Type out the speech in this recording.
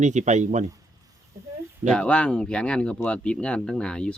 นี่สิไปอีกบ่นี่ ก็วางแผนงานครับ เพราะว่าติดงานทางหน้าอยู่